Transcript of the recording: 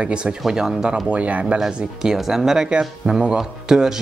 Egész, hogy hogyan darabolják, belezik ki az embereket, mert maga a törzs.